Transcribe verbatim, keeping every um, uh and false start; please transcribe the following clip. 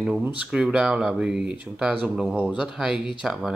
Núm screw down là vì chúng ta dùng đồng hồ rất hay khi chạm vào.